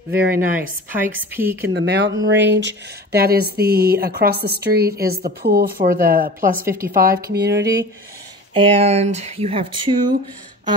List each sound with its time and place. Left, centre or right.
0.1 s speech: right
0.6 s a woman's voice: centre
1.7 s speech: right
8.5 s speech: right